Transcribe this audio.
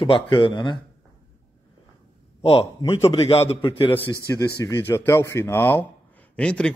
Muito bacana, né? Ó, muito obrigado por ter assistido esse vídeo até o final. Entre em